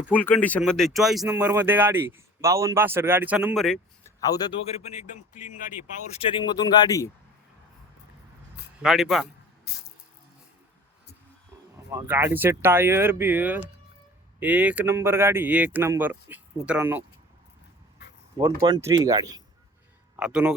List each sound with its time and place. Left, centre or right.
0.1 s speech: centre
4.2 s speech: centre
4.9 s speech: left
6.1 s speech: left
8.8 s speech: centre
11.9 s speech: centre
18.3 s speech: centre
20.1 s speech: centre